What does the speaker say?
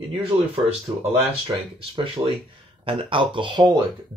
It usually refers to a last drink, especially an alcoholic